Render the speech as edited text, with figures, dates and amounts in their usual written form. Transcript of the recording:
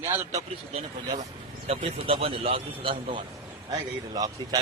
मी अजून टपरी सुद्धा नाही खोलली बा. टपरी सुद्धा बंद आहे. लॉक बी सुद्धा असेल तुम्हाला आहे का इथे लॉकची?